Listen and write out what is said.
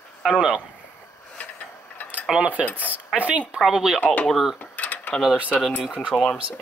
I don't know. I'm on the fence. I think probably I'll order another set of new control arms.